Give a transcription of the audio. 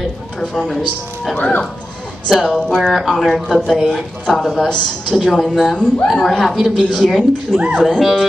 Performers ever. So we're honored that they thought of us to join them, and we're happy to be here in Cleveland.